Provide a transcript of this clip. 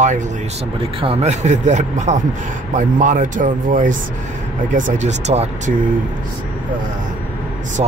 Lively. Somebody commented that my monotone voice. I guess I just talked too soft.